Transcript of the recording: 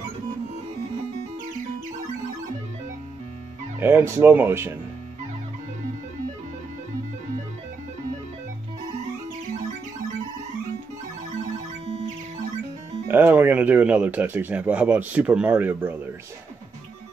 And slow motion. And we're going to do another text example. How about Super Mario Brothers?